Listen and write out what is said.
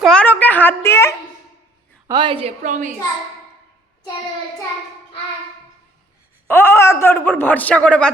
কর ওকে হাত দিয়ে। হয় যে প্রমিস। চল চল চল আয়। ও তোর উপর ভরসা করে।